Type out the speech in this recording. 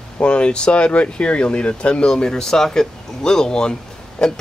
One on each side right here. You'll need a 10mm socket, little one, and